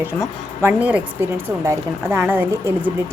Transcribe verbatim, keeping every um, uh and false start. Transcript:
ശേഷമോ one year എക്സ്പീരിയൻസും ഉണ്ടായിരിക്കണം. അതാണ് അതിന്റെ എലിജിബിലിറ്റി.